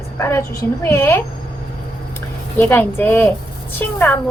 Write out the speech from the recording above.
그래서 깔아주신 후에 얘가 이제 칡나무.